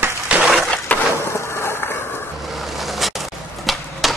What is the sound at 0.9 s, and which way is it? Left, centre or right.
Wood, left.